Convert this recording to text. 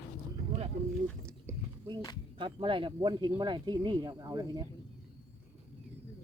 รู้แหละมัน วิ่งกัดเมื่อไหร่เนี่ยบ้วนทิ้งเมื่อไหร่ที่นี่เราเอาเลยทีเนี้ย